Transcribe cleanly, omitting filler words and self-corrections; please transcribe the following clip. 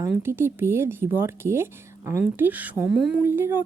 আংটিটি পেয়ে ধীবরকে আংটির সমমূল্যের।